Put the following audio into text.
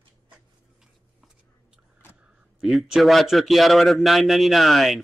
Future Watch rookie auto out of 999.